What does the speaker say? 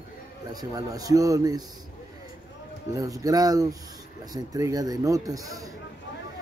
Las evaluaciones, los grados, las entregas de notas.